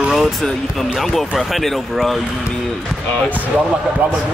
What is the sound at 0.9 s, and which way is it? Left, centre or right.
Speech, centre.